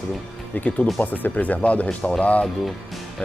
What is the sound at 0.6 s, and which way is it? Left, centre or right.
Speech, left.